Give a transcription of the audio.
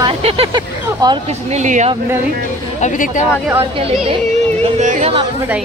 और कुछ नहीं लिया हमने अभी। अभी देखते हैं हम आगे और क्या लेते हैं, फिर हम आपको बताएंगे।